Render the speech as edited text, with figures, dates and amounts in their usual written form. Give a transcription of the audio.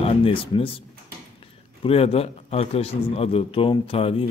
Anne isminiz. Buraya da arkadaşınızın adı, doğum tarihi.